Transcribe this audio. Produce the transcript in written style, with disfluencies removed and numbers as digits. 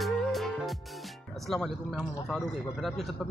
अस्सलाम वालेकुम, मैं हूं मोहम्मद फ़ारूक, एक बार फिर आपकी खिदमत।